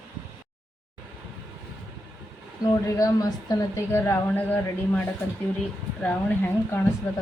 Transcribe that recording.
ನೋಡ್ರಿ, ಈಗ ಮಸ್ತನತ್ತ ಈಗ ರಾವಣಗ ರೆಡಿ ಮಾಡಕತ್ತೀವ್ರಿ. ರಾವಣ ಹೆಂಗೆ ಕಾಣಿಸ್ಬೇಕ.